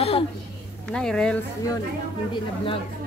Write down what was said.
Na reels yun, hindi na vlog.